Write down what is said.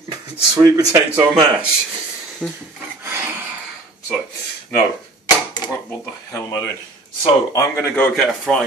Sweet potato mash. Sorry, no. What the hell am I doing? So I'm going to go get a frying